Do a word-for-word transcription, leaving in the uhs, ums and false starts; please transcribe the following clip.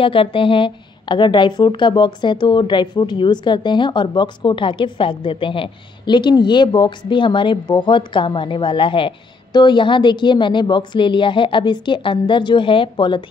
क्या करते हैं, अगर ड्राई फ्रूट का बॉक्स है तो dry fruit use करते हैं और बॉक्स को उठा के फेंक देते हैं, लेकिन ये बॉक्स भी हमारे बहुत काम आने वाला है। तो यहाँ देखिए मैंने बॉक्स ले लिया है। अब इसके अंदर जो है पॉलीथीन।